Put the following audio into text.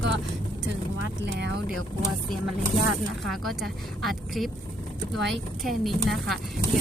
ก็ถึงวัดแล้วเดี๋ยวกลัวเสียมารยาทนะคะ ก็จะอัดคลิป ไว้แค่นี้นะคะเดี๋ยว